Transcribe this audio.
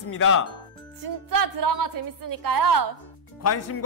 진짜 드라마 재밌으니까요. 관심과.